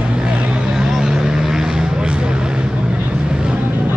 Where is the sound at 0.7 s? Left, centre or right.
Centre.